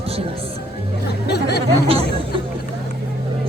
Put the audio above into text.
Přilas.